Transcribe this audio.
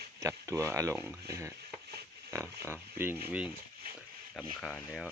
จับตัวอาหลงนะฮะ เอาวิ่งวิ่ง รำคาญแล้ว